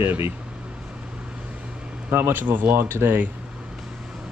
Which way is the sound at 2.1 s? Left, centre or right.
Right.